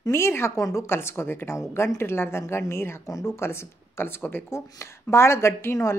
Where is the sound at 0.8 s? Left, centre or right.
Left.